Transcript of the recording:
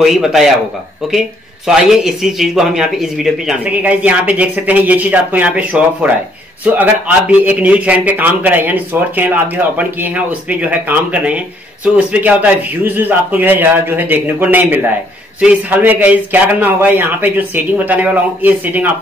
ही बताया होगा। ओके, सो आइए इसी चीज को हम यहाँ पे इस वीडियो पे जानेंगे। गाइस यहाँ पे देख सकते हैं ये चीज आपको यहाँ पे शो ऑफ हो रहा है। सो अगर आप भी एक न्यू चैनल पे काम कर रहे हैं, यानी शॉर्ट चैनल आप जो है ओपन किए हैं उस पे जो है काम कर रहे हैं, सो उस पे क्या होता है व्यूज आपको जो है ज्यादा जो है देखने को नहीं मिल रहा है। सो इस हाल में गाइस क्या करना होगा, यहाँ पे जो सेटिंग बताने वाला हूँ ये सेटिंग आपको।